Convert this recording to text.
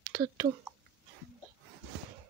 To tu.